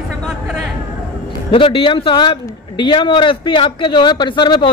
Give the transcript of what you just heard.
से बात करें। वो तो डीएम साहब, डीएम और एसपी आपके जो है परिसर में।